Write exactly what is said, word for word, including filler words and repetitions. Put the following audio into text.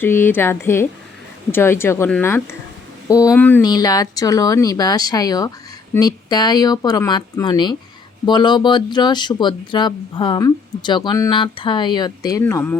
শ্রী রাধে, জয় জগন্নাথ। ওম নীলাচল নিবাসায় নিত্যায় পরমাত্মনে বলভদ্র সুভদ্রাভ্যাম জগন্নাথায়তে নমঃ।